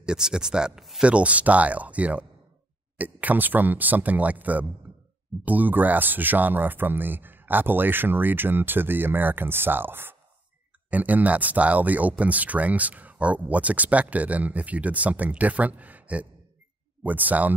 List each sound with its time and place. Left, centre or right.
0.0 s speech: centre
0.7 s speech: centre
1.0 s speech: right
10.9 s speech: right